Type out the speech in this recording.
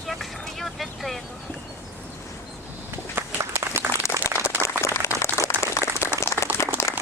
Як свою дитину.